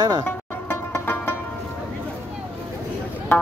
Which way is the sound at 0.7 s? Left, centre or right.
Left.